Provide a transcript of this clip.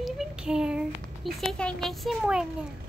Even care. He says I'm nice and warm now.